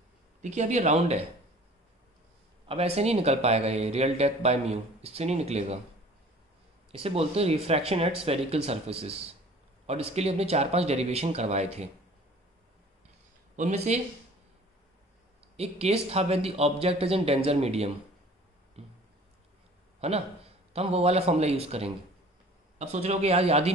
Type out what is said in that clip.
देखिए अब ये राउंड है, अब ऐसे नहीं निकल पाएगा ये real depth by mu, इससे नहीं निकलेगा। इसे बोलते हैं refraction eight spherical surfaces, और इसके लिए अपने 4-5 डेरिवेशन करवाए थे। उनमें से एक केस था when the object is in denser medium, है ना, तो हम वो वाला फॉर्मूला यूज़ करेंगे। अब सोच रहे हो कि यार याद ही।